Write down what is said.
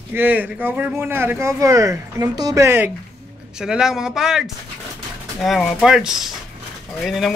Okay, recover muna, recover. Inom tubig. Isa na lang mga pards. Yan, mga pards. Okay, na.